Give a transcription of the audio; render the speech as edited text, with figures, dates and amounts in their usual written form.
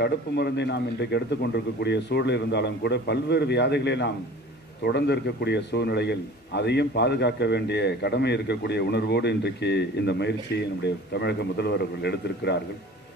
தடுப்பு மருந்தை நாம் இன்றைக்கு எடுத்துக்கொண்டிருக்கக்கூடிய சூழல் இருந்தாலும் கூட பல்வேறு வியாதிகளை நாம் தொடர்ந்து இருக்கக்கூடிய சூழ்நிலையில் அதையும் பாதுகாக்க வேண்டிய கடமை இருக்கக்கூடிய உணர்வோடு இன்றைக்கு இந்த முயற்சியை நம்முடைய தமிழக முதல்வர் அவர்கள் எடுத்திருக்கிறார்கள்.